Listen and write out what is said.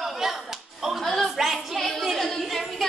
Oh, look, Ratchet City.